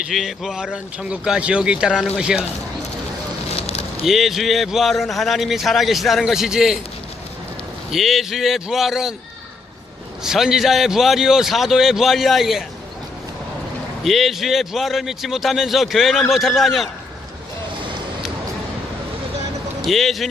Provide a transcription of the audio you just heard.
예수의 부활은 천국과 지옥이 있다라는 것이야. 예수의 부활은 하나님이 살아계시다는 것이지. 예수의 부활은 선지자의 부활이요 사도의 부활이라 이게. 예수의 부활을 믿지 못하면서 교회는 못하러 다녀. 예수님.